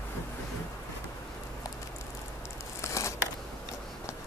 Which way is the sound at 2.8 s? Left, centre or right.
Left.